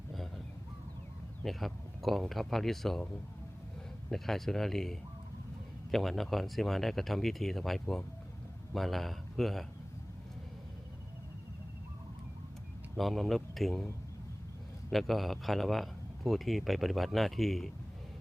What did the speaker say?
เนี่ยครับกองทัพภาคที่2ในค่ายสุนารี จังหวัดนครศรีมาได้กระทำพิธีถวายพวง มาลาเพื่อ น้อมรำลึกถึง และก็คารวะผู้ที่ไปปฏิบัติหน้าที่